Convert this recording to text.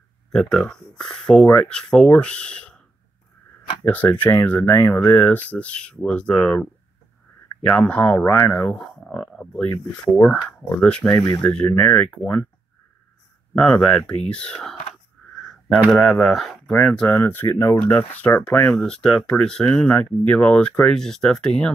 Got the 4X Force. Guess they've changed the name of this. This was the Yamaha Rhino, I believe, before. Or this may be the generic one. Not a bad piece. Now that I have a grandson that's getting old enough to start playing with this stuff pretty soon, I can give all this crazy stuff to him.